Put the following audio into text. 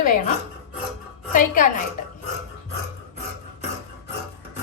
വേണം കഴിക്കാനായിട്ട്.